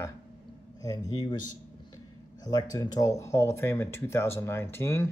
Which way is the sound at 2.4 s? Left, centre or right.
Centre.